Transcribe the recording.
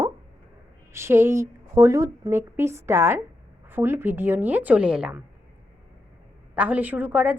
সেই হলুদ নেকপিসটার full video নিয়ে চলে এলাম। তাহলে শুরু করা।